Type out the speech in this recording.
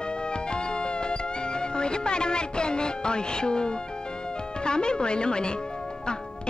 ഒരു പടം വരച്ചു തന്നെ. അയ്യോ, സമയം പോയല്ലോ മോനെ. ആ.